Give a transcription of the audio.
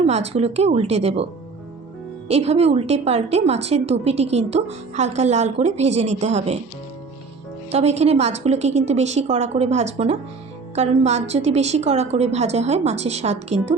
মাছগুলোকে উল্টে দেব। এইভাবে উল্টে পাল্টে মাছের দুপিটি কিন্তু হালকা লাল করে ভেজে নিতে হবে। তবে এখানে মাছগুলোকে কিন্তু বেশি কড়া করে ভাজবো না, কারণ মাছ যদি বেশি কড়া করে ভাজা হয় মাছের স্বাদ কিন্তু